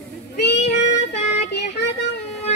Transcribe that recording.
فيها فاكهة.